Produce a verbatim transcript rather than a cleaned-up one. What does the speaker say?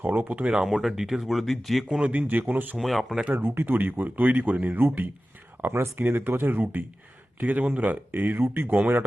সর্বপ্রথম এর আমলটার ডিটেলস বলে দিই। যে কোনো দিন যে কোনো সময় আপনারা একটা রুটি তৈরি করে তৈরি করে নিন। রুটি আপনারা স্ক্রিনে দেখতে পাচ্ছেন রুটি, ঠিক আছে বন্ধুরা। এই রুটি গমের আটা।